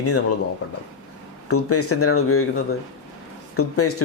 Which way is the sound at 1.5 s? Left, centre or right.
Left.